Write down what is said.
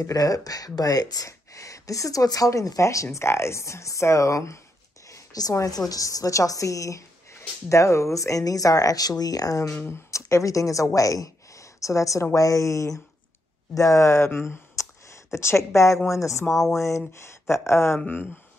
It up, but this is what's holding the fashions, guys. So just wanted to just let y'all see those. And these are actually, everything is away. So that's in a way, the check bag one, the small one, the